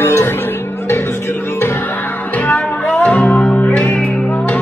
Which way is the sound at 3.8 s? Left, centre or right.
Left.